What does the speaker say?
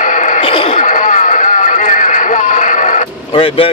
All right, back.